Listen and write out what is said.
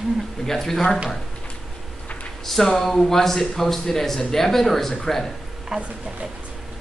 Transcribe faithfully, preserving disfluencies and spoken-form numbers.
We got through the hard part. So was it posted as a debit or as a credit? As a debit.